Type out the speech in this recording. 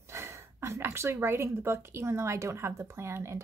I'm actually writing the book even though I don't have the plan.